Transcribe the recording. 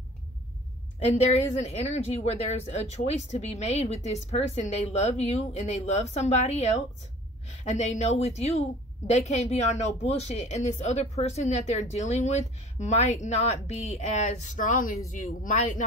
And there is an energy where there's a choice to be made with this person. They love you and they love somebody else. And they know with you, they can't be on no bullshit. And this other person that they're dealing with might not be as strong as you, might not.